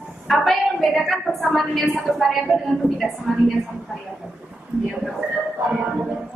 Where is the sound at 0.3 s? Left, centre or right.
Centre.